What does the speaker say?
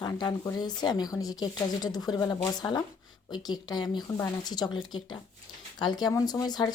স্নান টান করে এসে আমি এখন এই যে কেকটা যেটা দুপুরবেলা বসালাম, ওই কেকটাই আমি এখন বানাচ্ছি, চকলেট কেকটা। কালকে এমন সময় সাড়ে